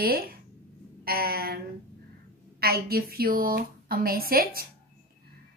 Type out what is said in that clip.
And I give you a message.